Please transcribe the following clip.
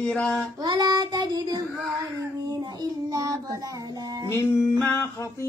ولا تزد الظالمين إلا ضلالا. مما.